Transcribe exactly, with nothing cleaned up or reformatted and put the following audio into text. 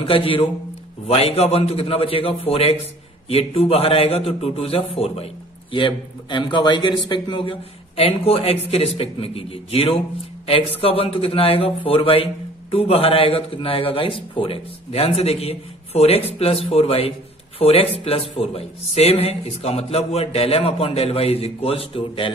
का zero, Y का one तो कितना बचेगा फोर एक्स, ये टू बाहर आएगा तो टू टू जा फोर वाई, ये एम का वाई के रिस्पेक्ट में हो गया। एन को एक्स के रिस्पेक्ट में कीजिए, जीरो, एक्स का वन तो कितना आएगा four Y, to बाहर आएगा तो कितना आएगा guys four x. ध्यान से देखिए, four x plus four y, four x plus four y same है, इसका मतलब हुआ del m upon del y is equals to del।